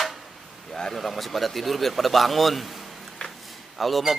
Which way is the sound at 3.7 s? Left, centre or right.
Centre.